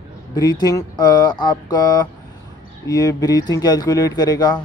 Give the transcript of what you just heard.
Breathing आपका ये breathing calculate करेगा।